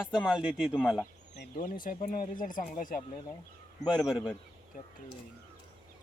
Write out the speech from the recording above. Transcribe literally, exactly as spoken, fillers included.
जास्त माल देते तुम्हाला? नाही, दोन्ही साहेब पण रिझल्ट चांगलाच आहे आपल्याला. बरं बरं बरं. त्यात काही.